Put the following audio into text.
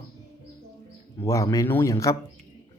ว่าเมนูหยังครับ